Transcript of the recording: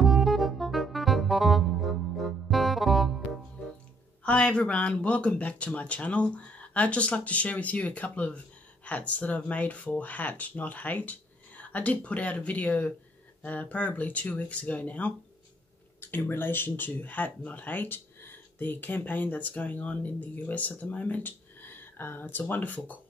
Hi everyone, welcome back to my channel. I'd just like to share with you a couple of hats that I've made for Hat Not Hate. I did put out a video probably 2 weeks ago now in relation to Hat Not Hate, the campaign that's going on in the US at the moment. It's a wonderful